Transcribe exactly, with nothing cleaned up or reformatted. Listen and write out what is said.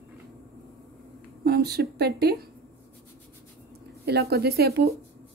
మనం స్ట్రిప్ పెట్టి ఇలా కొద్దిసేపు.